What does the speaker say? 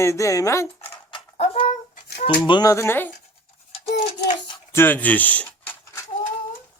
Neydi Eymen? Bunun adı ne? Cücüş. Cücüş.